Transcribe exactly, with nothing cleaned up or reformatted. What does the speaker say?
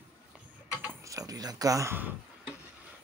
Vamos a abrir acá.